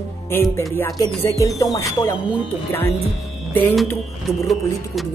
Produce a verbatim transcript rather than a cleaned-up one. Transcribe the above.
M P L A. Quer dizer que ele tem uma história muito grande dentro do bureau político do